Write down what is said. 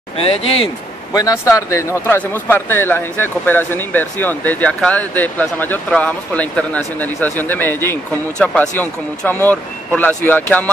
Medellín, buenas tardes. Nosotros hacemos parte de la Agencia de Cooperación e Inversión. Desde acá, desde Plaza Mayor, trabajamos por la internacionalización de Medellín, con mucha pasión, con mucho amor por la ciudad que amamos.